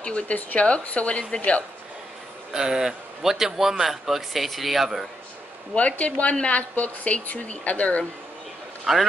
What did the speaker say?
You with this joke. So what is the joke? What did one math book say to the other? What did one math book say to the other? I don't